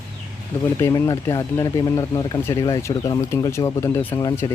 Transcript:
അതുപോലെ പേയ്മെൻറ്റ് നടത്തി ആദ്യം തന്നെ പേയ്മെൻറ്റ് നടത്തുന്നവർക്കാണ് ചെടികൾ അയച്ചു കൊടുക്കുക. നമ്മൾ തിങ്കൾ, ചൊവ്വ, ബുധൻ ദിവസങ്ങളാണ് ചെടി.